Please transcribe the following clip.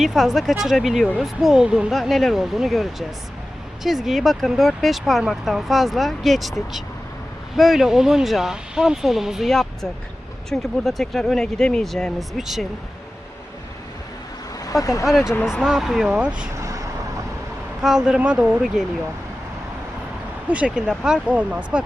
Fazla kaçırabiliyoruz. Bu olduğunda neler olduğunu göreceğiz. Çizgiyi bakın 4-5 parmaktan fazla geçtik. Böyle olunca tam solumuzu yaptık. Çünkü burada tekrar öne gidemeyeceğimiz için bakın aracımız ne yapıyor? Kaldırıma doğru geliyor. Bu şekilde park olmaz. Bakın.